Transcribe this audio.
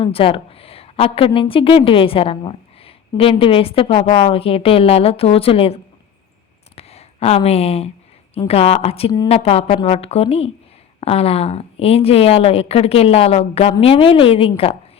ఉంచారు. అక్కడి నుంచి గెంటి వేశారనమాట. గెంటి వేస్తే పాప ఆమెకి ఎటు వెళ్ళాలో తోచలేదు. ఆమె ఇంకా ఆ చిన్న పాపను పట్టుకొని అలా ఏం చేయాలో, ఎక్కడికి వెళ్ళాలో గమ్యమే లేదు ఇంకా.